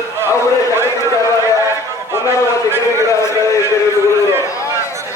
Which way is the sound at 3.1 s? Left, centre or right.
Left.